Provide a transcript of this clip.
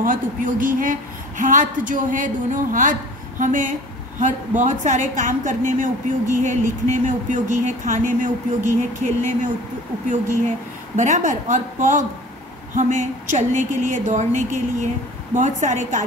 बहुत उपयोगी है। हाथ जो है, दोनों हाथ हमें हर बहुत सारे काम करने में उपयोगी है, लिखने में उपयोगी है, खाने में उपयोगी है, खेलने में उपयोगी है, बराबर। और पग हमें चलने के लिए, दौड़ने के लिए, बहुत सारे कार्य।